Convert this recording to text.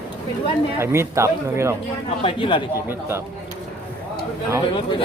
ไอ้มีตับนะพี่น้อง เอาไปที่ละดิ มีตับ เอา